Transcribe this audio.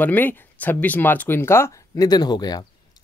में 26 मार्च को इनका निधन हो गया।